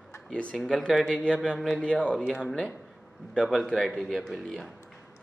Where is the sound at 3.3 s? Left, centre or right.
Centre.